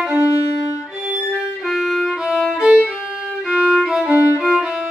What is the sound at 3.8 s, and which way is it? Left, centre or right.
Violin, centre.